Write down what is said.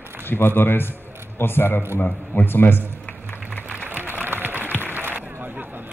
Și vă doresc o seară bună. Mulțumesc!